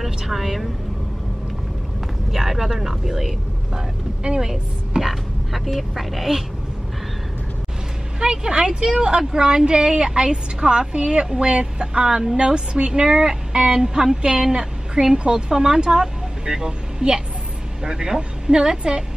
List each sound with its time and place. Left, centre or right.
0.0 s speech: centre
2.3 s a woman's voice: centre
5.0 s speech: centre
8.2 s a woman's voice: right
8.7 s a woman's voice: right